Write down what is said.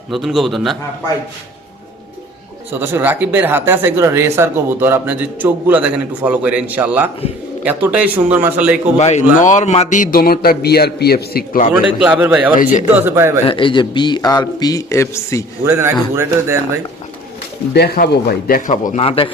নতুন কবুতর না? হ্যাঁ, পাই। সো দর্শক, রাকিব ভাইয়ের হাতে আছে একজোড়া রেসার কবুতর। আপনি যে চোখগুলা দেখেন একটু ফলো করে ইনশাআল্লাহ, এতটাই সুন্দর মাশাআল্লাহ এই কবুতর। ভাই, নর মাদি দোনোটা বিআরপিএফসি ক্লাব। দুটোটাই ক্লাবের ভাই, আবার চিহ্ন আছে পায়ে ভাই। এই যে বিআরপিএফসি। ঘুরে দেন, একটু ঘুরে টুরে দেন ভাই। দেখাবো ভাই, দেখাবো না।